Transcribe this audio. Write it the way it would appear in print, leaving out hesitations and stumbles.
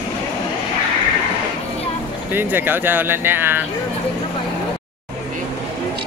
邊隻狗仔好叻叻啊？